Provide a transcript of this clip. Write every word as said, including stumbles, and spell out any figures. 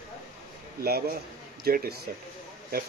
Lava jet skirt. F.